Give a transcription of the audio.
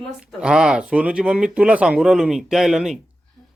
मस्त. हा, सोनूची मम्मी, तुला सांगू राहिलो मी, त्याला नाही.